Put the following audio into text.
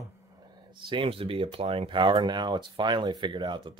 It seems to be applying power. Now it's finally figured out that